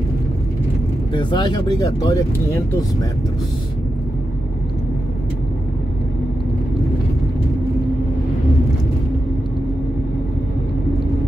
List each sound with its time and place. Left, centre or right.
1.1 s speech: centre